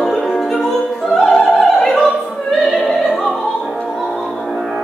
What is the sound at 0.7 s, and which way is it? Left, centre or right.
Opera, centre.